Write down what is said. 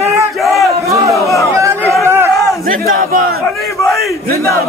जिंदाबाद। अली भाई जिंदाबाद।